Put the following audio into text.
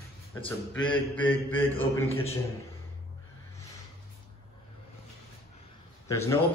It's a big, big, big open kitchen. There's no